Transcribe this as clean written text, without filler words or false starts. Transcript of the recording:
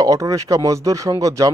Autorickshaw Mazdoor Sangha.